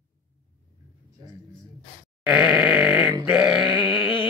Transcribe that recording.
And